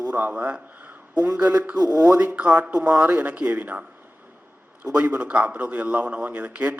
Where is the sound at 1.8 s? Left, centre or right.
Right.